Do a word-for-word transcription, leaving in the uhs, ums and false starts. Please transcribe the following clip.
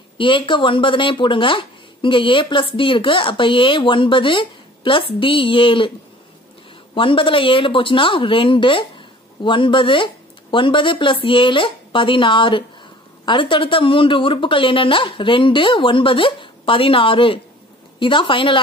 ஏக்கு ஒன்பதுனே போடுங்க. இங்க ஏ பிளஸ் டி இருக்கு. அப்ப ஏ ஒன்பது பிளஸ் டி ஏழு. ஒன்பதுல ஏழு போச்சுன்னா ரெண்டு, ஒன்பது, ஒன்பது பிளஸ் ஏழு பதினாறு. அடுத்தடுத்த மூன்று உறுப்புகள் என்னென்ன? ரெண்டு, ஒன்பது, பதினாறு. இதான் ஃபைனல்.